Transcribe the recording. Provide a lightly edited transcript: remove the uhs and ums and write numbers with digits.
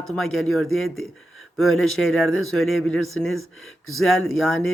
Hayatıma geliyor diye böyle şeyler de söyleyebilirsiniz. Güzel yani.